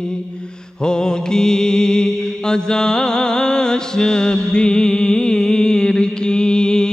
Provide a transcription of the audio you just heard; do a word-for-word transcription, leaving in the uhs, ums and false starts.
होगी अज़ा शब्बीर की।